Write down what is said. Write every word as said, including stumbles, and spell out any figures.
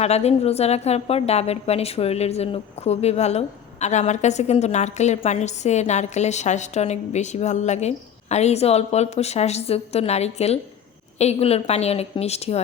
সারাদিন রোজা রাখার পর ডাবের পানি শরীরের জন্য খুবই ভালো। আর আমার কাছে কিন্তু নারকেলের পানির চেয়ে নারকেলের শ্বাসটা অনেক বেশি ভালো লাগে। আর এই যে অল্প অল্প শ্বাসযুক্ত নারিকেল, এইগুলোর পানি অনেক মিষ্টি হয়।